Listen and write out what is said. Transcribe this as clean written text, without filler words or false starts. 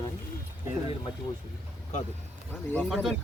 మట్టి పోసింది. కాదు.